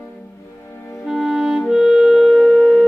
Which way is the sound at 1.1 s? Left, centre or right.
Centre.